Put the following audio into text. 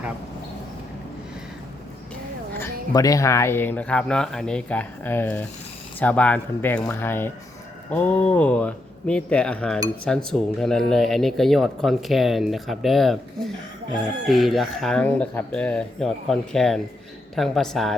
ครับ บ่ได้หาเองนะครับเนาะอันนี้ก็ ชาวบ้านเพิ่นแบ่งมาให้ โอ้ มีแต่อาหารชั้นสูงเท่านั้นเลย อันนี้ก็ยอดคอนแคนนะครับเด้อ ปีละครั้งนะครับเด้อยอดคอนแคนทางภาษา